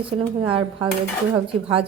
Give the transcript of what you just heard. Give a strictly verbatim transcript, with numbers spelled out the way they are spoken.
ছিলাম আর আজকে ভাবছি ভাজ।